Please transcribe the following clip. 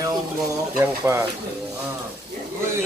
Yang pas.